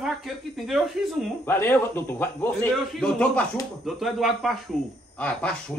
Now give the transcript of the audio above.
Vaqueiro que tem, ganhou X1. Valeu, doutor. Você. Ganhou X1. Doutor Pachuco? Doutor Eduardo Pachu. Ah, Pachu.